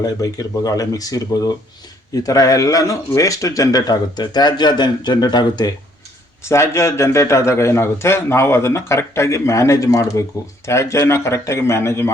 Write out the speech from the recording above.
ಹಳೆ ಬೈಕ್ ಇರ್ಬೋದು, ಹಳೆ ಮಿಕ್ಸಿ ಇರ್ಬೋದು, ಈ ಥರ ಎಲ್ಲನೂ ವೇಸ್ಟ್ ಜನ್ರೇಟ್ ಆಗುತ್ತೆ, ತ್ಯಾಜ್ಯ ಜನ್ರೇಟ್ ಆಗುತ್ತೆ. ತ್ಯಾಜ್ಯ ಜನ್ರೇಟ್ ಆದಾಗ ಏನಾಗುತ್ತೆ, ನಾವು ಅದನ್ನು ಕರೆಕ್ಟಾಗಿ ಮ್ಯಾನೇಜ್ ಮಾಡಬೇಕು. ತ್ಯಾಜ್ಯನ ಕರೆಕ್ಟಾಗಿ ಮ್ಯಾನೇಜ್.